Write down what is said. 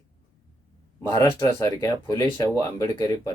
महाराष्ट्रासारख्या फुले शाहू आंबेडकरी.